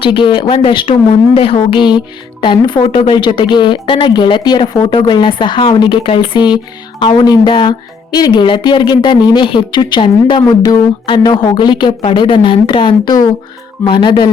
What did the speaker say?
ಒಂದಷ್ಟು ಮುಂದೆ ಹೋಗಿ ತನ್ನ ಫೋಟೋಗಳ ಜೊತೆಗೆ ತನ್ನ ಗೆಳತಿಯರ ಫೋಟೋಗಳನ್ನ ಸಹ ಅವನಿಗೆ ಕಳಿಸಿ ಅವನಿಂದ ನಿನ್ನ ಗೆಳತಿಯರಿಗಿಂತ ನೀನೇ ಹೆಚ್ಚು ಚಂದ ಮುದ್ದು ಅನ್ನೋ ಹೊಗಳಿಕೆ ಪಡೆದ ನಂತರ ಅಂತೂ ಮನದಲ್ಲಿ.